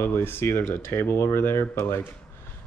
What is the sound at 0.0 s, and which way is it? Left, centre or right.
Speech, left.